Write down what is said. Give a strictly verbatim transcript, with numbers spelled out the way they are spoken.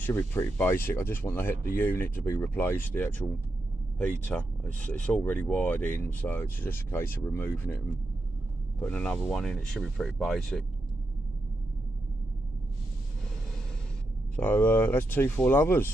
Should be pretty basic. I just want the, the unit to be replaced, the actual heater. It's, it's already wired in, so it's just a case of removing it and putting another one in. It should be pretty basic. So uh, that's T four Lovers.